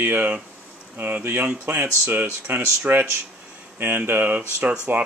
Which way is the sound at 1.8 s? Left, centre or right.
Right.